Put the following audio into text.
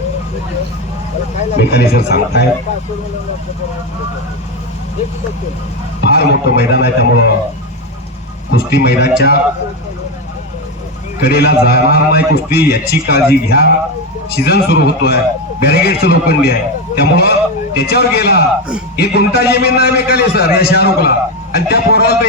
Macaulay sir सांगताय, फार मोठं मैदान आहे, त्यामुळं कुस्ती मैदानच्या कडेला जाणार नाही कुस्ती, याची काळजी घ्या. सीझन सुरू होतोय, बॅरिगेटचं लोखंडी आहे, त्यामुळं त्याच्यावर गेला एक गुंठा जमीन नाही मेकाले सर या शाहरुखला आणि त्या पोराला.